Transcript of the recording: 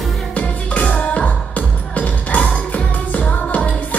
아득하게 저 멀리.